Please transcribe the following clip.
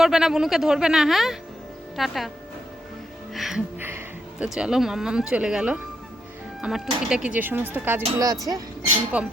করবে না, বুনুকে ধরবে না, হ্যাঁ টাটা। তো চলো মাম্মাম চলে গেল। আমার টুকিটাকি যে সমস্ত কাজগুলো আছে এখন কম।